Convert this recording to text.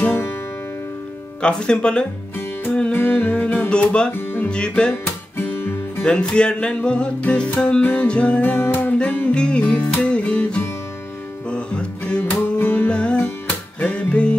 काफी सिंपल है। दो बार जी पे, then C add 9 बहुत समझाया, then D से जी बहुत भोला है।